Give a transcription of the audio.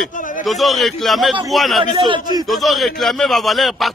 Tozo réclamer droit na biso, tozo réclamer bavaleur.